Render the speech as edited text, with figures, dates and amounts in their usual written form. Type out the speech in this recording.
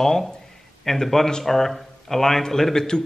And the buttons are aligned a little bit too